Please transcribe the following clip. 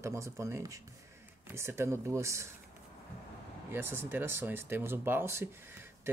Mãos oponente e setando duas. E essas interações. Temos o Bounce.